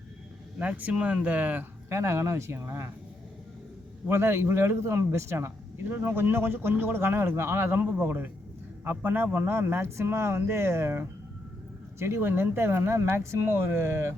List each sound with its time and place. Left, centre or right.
0.6 s speech: right
1.9 s speech: right
4.1 s speech: right
5.8 s speech: right